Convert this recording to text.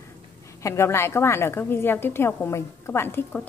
Hẹn gặp lại các bạn ở các video tiếp theo của mình. Các bạn thích có